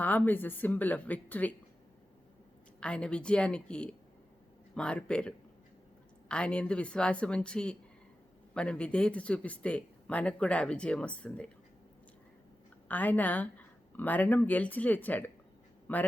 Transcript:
Palm is a symbol of victory. ఆయన విజయానికి మారుపేరు. ఆయన యందు విశ్వాసం ఉంచి మనం విధేయత చూపిస్తే మనకు కూడా ఆ విజయం వస్తుంది. ఆయన మరణం గెలిచి లేచాడు.